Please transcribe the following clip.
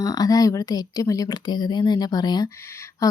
അതാണ് ഇവിടുത്തെ ഏറ്റവും വലിയ പ്രത്യേകതയെന്ന് തന്നെ പറയാം.